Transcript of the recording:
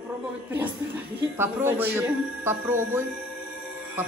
Попробовать приостановить. Попробуй. Попробуй.